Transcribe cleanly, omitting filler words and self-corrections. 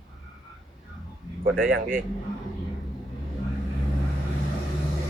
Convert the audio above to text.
กดได้ยังพี่